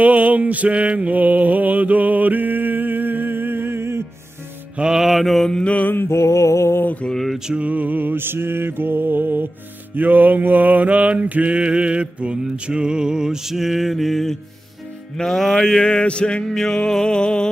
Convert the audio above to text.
영생 얻으리. 한없는 복을 주시고 영원한 기쁨 주시니 나의 생명.